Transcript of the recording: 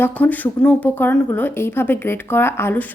যখন শুকনো উপকরণগুলো এইভাবে গ্রেট করা আলুর